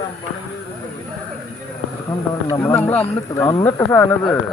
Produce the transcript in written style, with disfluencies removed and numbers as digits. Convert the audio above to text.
അന്നിട്ട സാധനം.